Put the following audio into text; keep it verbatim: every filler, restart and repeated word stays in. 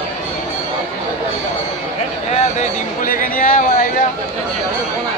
ये डिम्पू लेके नहीं आया हमारा।